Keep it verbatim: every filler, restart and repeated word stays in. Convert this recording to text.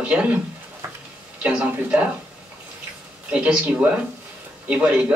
Reviennent, quinze ans plus tard, et qu'est-ce qu'ils voient? Ils voient les gosses.